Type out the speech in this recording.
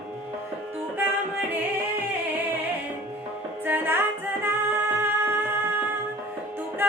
तुका म्हणे चला चला, तुका.